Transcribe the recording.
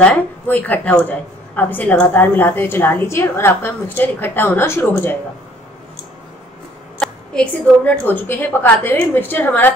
है वो इकट्ठा हो जाए। आप इसे लगातार मिलाते हुए चला लीजिए और आपका मिक्सचर इकट्ठा होना शुरू हो जाएगा। 1 से 2 मिनट हो चुके हैं पकाते हुए। मिक्सचर हमारा